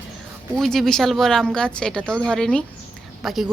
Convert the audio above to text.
ওই যে বিশাল বড় আম গাছ, এটাতেও ধরেনি। বাকি।